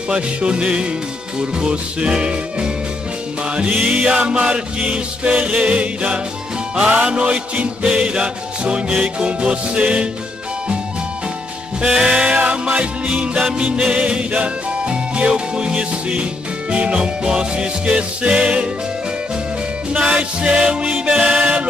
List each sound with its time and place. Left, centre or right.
0.1 s music: right
6.7 s music: centre
11.8 s music: right
19.9 s music: right